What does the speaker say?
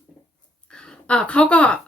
เขาก็